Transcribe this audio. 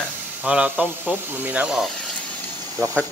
พอเราต้มปุ๊บมันมีน้ำออก เราค่อย